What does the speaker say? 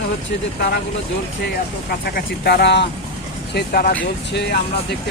হচ্ছে যে তারাগুলো জ্বলছে, এত কাছাকাছি তারা, সেই তারা জ্বলছে আমরা দেখতে।